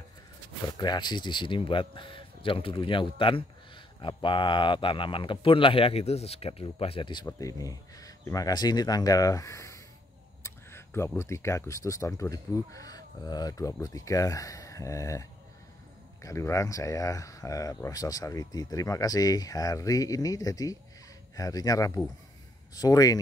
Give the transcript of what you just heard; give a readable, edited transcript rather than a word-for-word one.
Berkreasi di sini buat yang dulunya hutan apa tanaman kebun lah ya gitu, terus dirubah jadi seperti ini. Terima kasih. Ini tanggal 23 Agustus tahun 2023, Kaliurang, saya Profesor Sarwidi. Terima kasih. Hari ini jadi harinya Rabu sore ini.